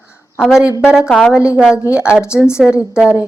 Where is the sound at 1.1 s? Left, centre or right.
Centre.